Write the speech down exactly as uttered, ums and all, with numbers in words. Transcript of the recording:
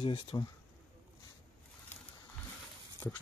Хозяйство. Так.